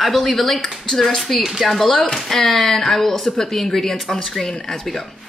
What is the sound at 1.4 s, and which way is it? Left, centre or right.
Speech, centre.